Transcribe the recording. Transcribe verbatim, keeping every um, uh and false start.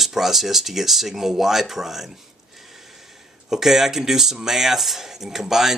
Process to get sigma y prime. Okay, I can do some math and combine.